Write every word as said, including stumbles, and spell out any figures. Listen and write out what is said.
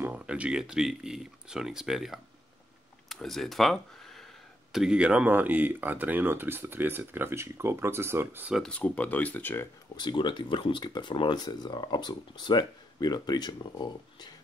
L G G tri i Sony Xperia Z dva, tri giga rama i Adreno tristo trideset grafički koprocesor, sve to skupa doista će osigurati vrhunske performanse za apsolutno sve, bilo da pričamo o